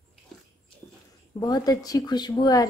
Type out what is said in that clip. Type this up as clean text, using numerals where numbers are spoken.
बहुत अच्छी खुशबू आ